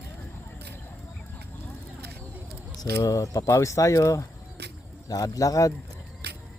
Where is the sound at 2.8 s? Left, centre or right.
Left.